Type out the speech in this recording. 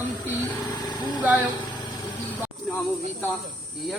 শান্তি পুরায় নামবিতা।